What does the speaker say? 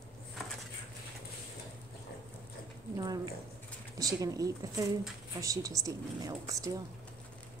You know, is she going to eat the food, or is she just eating the milk still?